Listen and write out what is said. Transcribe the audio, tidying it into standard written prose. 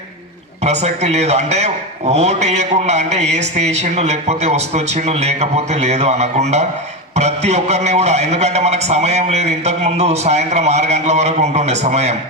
ప్రసక్తి లేదు. అంటే ఓటు వేయకుండా, అంటే వేస్తే వేసిండు, లేకపోతే వస్తూ వచ్చిండు, లేకపోతే లేదు అనకుండా ప్రతి ఒక్కరిని కూడా, ఎందుకంటే మనకు సమయం లేదు. ఇంతకు ముందు సాయంత్రం 6 గంటల వరకు ఉంటుండే సమయం.